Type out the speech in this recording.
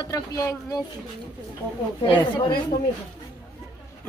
Otro pie en ese. Este pie.